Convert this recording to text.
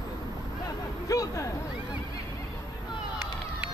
Chuta!